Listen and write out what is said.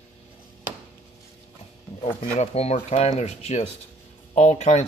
Open it up one more time. There's just all kinds